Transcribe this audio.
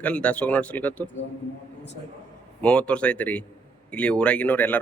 ದಾಸೋಹ ನಡ್ಸಲ್ಕತ್ತು? 30 ವರ್ಷ ಐತ್ರಿ. ಇಲ್ಲಿ ಊರಾಗಿನವ್ರು ಎಲ್ಲಾರು.